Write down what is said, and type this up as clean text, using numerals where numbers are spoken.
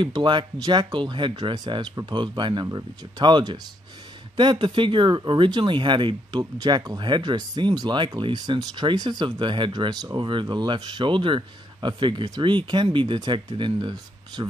black jackal headdress as proposed by a number of Egyptologists. That the figure originally had a jackal headdress seems likely, since traces of the headdress over the left shoulder of figure 3 can be detected in the